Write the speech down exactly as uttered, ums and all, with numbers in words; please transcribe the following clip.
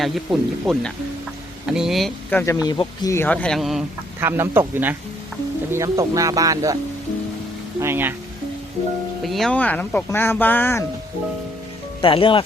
วญี่ปุ่นญี่ปุ่นอ่ะ อันนี้ก็จะมีพวกพี่เขายังทำน้ำตกอยู่นะ จะมีน้ำตกหน้าบ้านด้วย ไงไง เปรี้ยวอ่ะ น้ำตกหน้าบ้าน แต่เรื่องรา